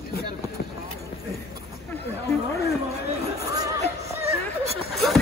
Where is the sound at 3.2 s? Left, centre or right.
Centre.